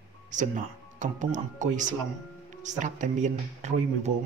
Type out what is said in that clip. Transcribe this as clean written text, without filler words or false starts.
សុនខកំពុងអង្គុយស្លុងស្រាប់តែមានរុយមួយហ្វូង។